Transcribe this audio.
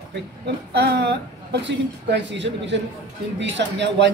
Okay. Ma'am, pag sabihin transition, ibig sabihin yung visa niya, one